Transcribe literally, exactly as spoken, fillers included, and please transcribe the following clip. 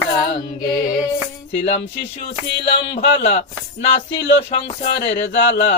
গাঙ্গে। ছিলাম শিশু, ছিলাম ভালা, না ছিল সংসারের জ্বালা।